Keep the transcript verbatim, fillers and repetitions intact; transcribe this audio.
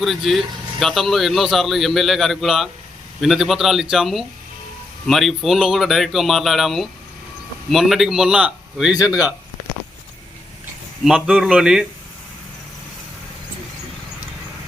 గురించి గతంలో ఎన్నోసార్లు ఎమ్మెల్యే గారికి కూడా వినతి పత్రాలు ఇచ్చాము. మరి ఫోన్లో కూడా డైరెక్ట్గా మాట్లాడాము. మొన్నటికి మొన్న రీసెంట్గా మద్దూరులోని.